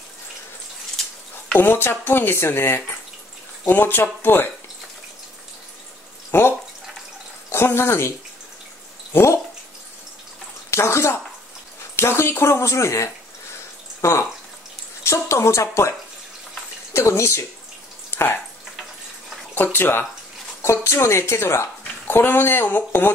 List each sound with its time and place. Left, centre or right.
1.6 s speech: left
7.4 s speech: left
9.1 s speech: left
10.7 s speech: left
15.0 s speech: left
16.9 s speech: left
18.1 s a sound: left
19.5 s speech: left
22.0 s speech: left